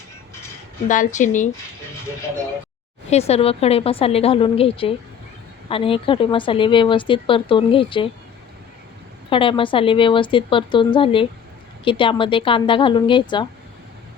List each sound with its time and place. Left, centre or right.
0.9 s a woman's voice: left
3.1 s a woman's voice: left
9.3 s a woman's voice: centre